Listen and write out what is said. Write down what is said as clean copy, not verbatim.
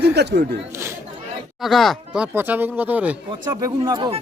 কাকা, তোমার পচা বেগুন কত করে? পচা বেগুন না গো।